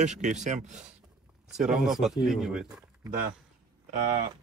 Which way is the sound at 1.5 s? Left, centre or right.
Centre.